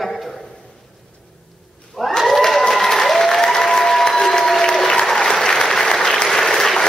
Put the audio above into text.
Director.